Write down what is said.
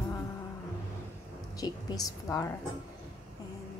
Chickpeas flour. And